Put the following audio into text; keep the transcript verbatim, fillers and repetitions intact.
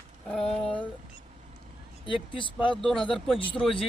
एकतीस पाच दोन हजार पंचवीस रोजी.